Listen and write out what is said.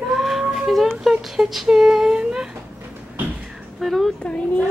Here's our little kitchen, little dining.